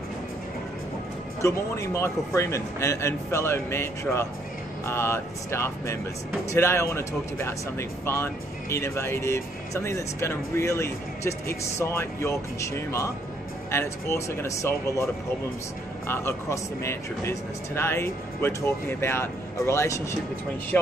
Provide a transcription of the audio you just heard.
Good morning, Michael Freeman and fellow Mantra staff members. Today I want to talk to you about something fun, innovative, something that's going to really just excite your consumer, and it's also going to solve a lot of problems across the Mantra business. Today we're talking about a relationship between